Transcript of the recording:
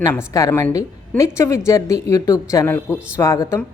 నమస్కారం అండి. నిత్య విద్యార్థి యూట్యూబ్ ఛానల్కు స్వాగతం.